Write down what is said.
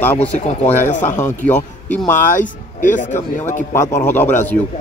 Tá? Você concorre a essa RAM aqui, ó. E mais esse caminhão equipado para rodar o Brasil.